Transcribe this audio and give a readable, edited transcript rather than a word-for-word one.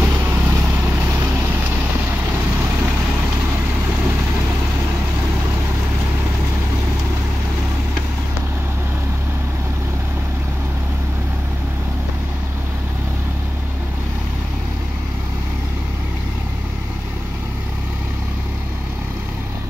(no speech)